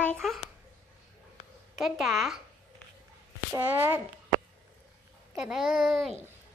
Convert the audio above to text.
คะ เกินจ๋า เกิน เกินเอ้ย